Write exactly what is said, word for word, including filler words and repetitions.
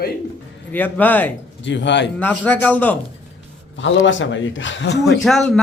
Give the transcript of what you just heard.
রিয়াদ ভাই। জি ভাই। নাজরা কালদম। ভালোবাসা ভাই এটা। চুইঠাল।